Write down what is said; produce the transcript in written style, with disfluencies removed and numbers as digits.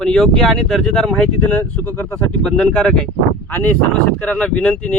पण योग्य आणि दर्जेदार माहिती देणं सुखकर्तासाठी बंधनकारक आहे आणि सर्व शेतकऱ्यांना विनंती.